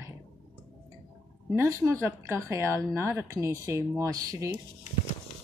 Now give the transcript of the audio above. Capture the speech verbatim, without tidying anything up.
है। नज़्म ज़ब्त का ख़याल ना रखने से मुआशरे।